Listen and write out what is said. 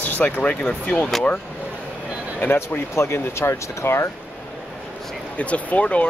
Just like a regular fuel door, and that's where you plug in to charge the car. It's a four-door.